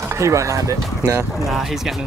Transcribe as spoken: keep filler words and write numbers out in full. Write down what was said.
He won't land it. Nah. Nah, he's getting